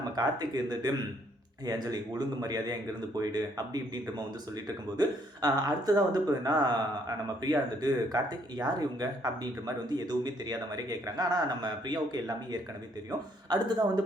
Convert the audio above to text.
நம்ம கார்த்திக் இருந்துட்டு, "ஏ அஞ்சலி, ஒழுங்கு மரியாதையாக இங்கேருந்து போயிடு" அப்படி இப்படின்ற மாதிரி வந்து சொல்லிட்டு இருக்கும்போது, அடுத்ததாக வந்து பார்த்தீங்கன்னா நம்ம பிரியா இருந்துட்டு, கார்த்திக் யார் இவங்க அப்படின்ற மாதிரி வந்து எதுவுமே தெரியாத மாதிரி கேட்குறாங்க. ஆனால் நம்ம பிரியாவுக்கு எல்லாமே ஏற்கனவே தெரியும். அடுத்ததாக வந்து.